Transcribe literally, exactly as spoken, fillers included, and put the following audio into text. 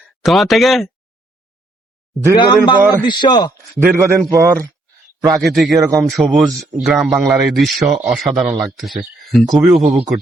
তোমার থেকে? দীর্ঘদিন পর দৃশ্য, দীর্ঘদিন পর প্রাকৃতিক এরকম সবুজ গ্রাম বাংলার এই দৃশ্য অসাধারণ লাগতেছে, খুবই উপভোগ করতে।